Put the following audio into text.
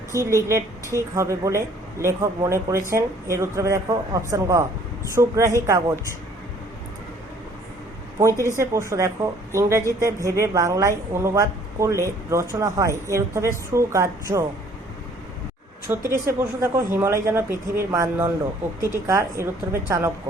কি লিখলে ঠিক হবে বলে লেখক মনে করেছেন? এর উত্তর হবে দেখো অপশান গ, সুগ্রাহী কাগজ। 35-এর প্রশ্ন দেখো, ইংরাজিতে ভেবে বাংলায় অনুবাদ করলে রচনা হয়। এর উত্তর হবে সুগ্রাহ্য। 36-এর প্রশ্ন দেখো, হিমালয় যেন পৃথিবীর মানদণ্ড, উক্তিটি কার? এর উত্তর হবে চাণক্য।